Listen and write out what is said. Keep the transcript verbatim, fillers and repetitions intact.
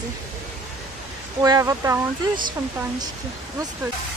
Ой, а вот там, вот видишь, фонтанчики? Ну, стой.